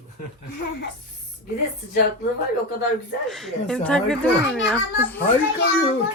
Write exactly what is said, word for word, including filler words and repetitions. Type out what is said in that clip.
Bir de sıcaklığı var ya, o kadar güzel ki. Benim taklidimi mi yaptın? Harika.